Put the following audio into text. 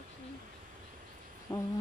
อ๋อ